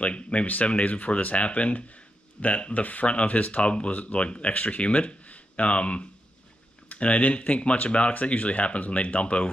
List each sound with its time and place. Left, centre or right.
0.0 s speech: left